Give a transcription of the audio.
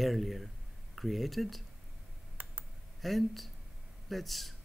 Earlier created, and let's